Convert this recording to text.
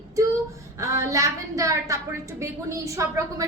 একটু ল্যাভেন্ডার, তারপর একটু বেগুনি, সব রকমের।